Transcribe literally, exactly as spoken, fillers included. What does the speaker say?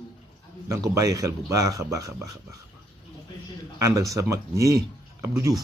Da nga ko bàyyi xel bu baax a baax a baax a baax, ànd ak sa mag ñii Abdou Diouf.